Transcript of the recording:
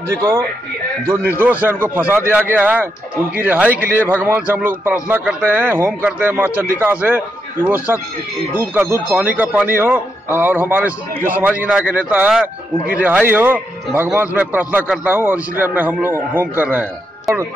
जी को जो निर्दोष है उनको फंसा दिया गया है, उनकी रिहाई के लिए भगवान से हम लोग प्रार्थना करते हैं, होम करते हैं माँ चंडिका से कि वो सच दूध का दूध पानी का पानी हो और हमारे जो सामाजिक न्याय के नेता है उनकी रिहाई हो। भगवान से मैं प्रार्थना करता हूँ और इसलिए हम लोग होम कर रहे हैं। और।